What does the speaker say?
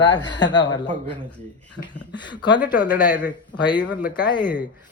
राग आला मला. खाली ठेवलं डायरेक्ट. भाई, म्हणलं काय हे?